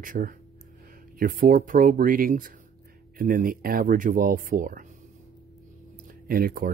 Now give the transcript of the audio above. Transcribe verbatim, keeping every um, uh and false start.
Your four probe readings, and then the average of all four. And of course,